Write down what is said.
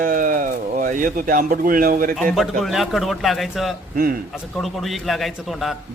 येत होते आंबट गुळण्या वगैरे ते येतात का? आंबट गुळण्या, कडवट लागायचं. असं कडू कडू एक लागायचं तोंडात.